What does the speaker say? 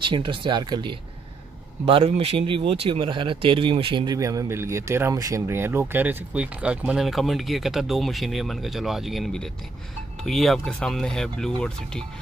Interest तैयार कर लिए। 12वीं मशीनरी वो थी, मेरा ख्याल है 13वीं मशीनरी भी हमें मिल गई है। 13 मशीनरी हैं। लोग कह रहे थे, कोई मैंने कमेंट किया, कहता 2 मशीनरी है, मैंने कहा चलो आज गिन भी लेते हैं। तो ये आपके सामने है blue world city.